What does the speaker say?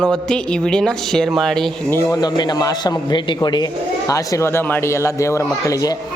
ಒತ್ತಿ ಈ ವಿಡಿಯೋನ ಶೇರ್ ಮಾಡಿ. ನೀವು ಒಂದೊಮ್ಮೆ ನಮ್ಮ ಆಶ್ರಮಕ್ಕೆ ಭೇಟಿ ಕೊಡಿ, ಆಶೀರ್ವಾದ ಮಾಡಿ ಎಲ್ಲ ದೇವರ ಮಕ್ಕಳಿಗೆ.